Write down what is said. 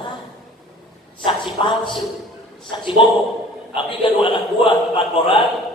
Saksi palsu, saksi bohong. Abdi gaduh anak buah 4 orang.